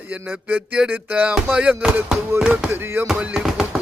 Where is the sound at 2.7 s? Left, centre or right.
Right.